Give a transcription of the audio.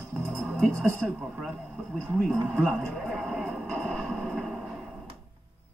It's a soap opera, but with real blood.